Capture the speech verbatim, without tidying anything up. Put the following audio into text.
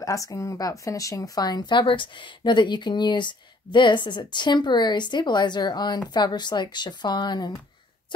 Asking about finishing fine fabrics, know that you can use this as a temporary stabilizer on fabrics like chiffon and